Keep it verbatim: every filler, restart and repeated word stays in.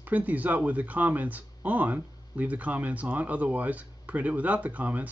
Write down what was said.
Print these out with the comments on, leave the comments on, otherwise print it without the comments.